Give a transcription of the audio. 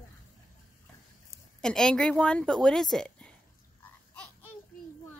An angry one, but what is it? An angry one.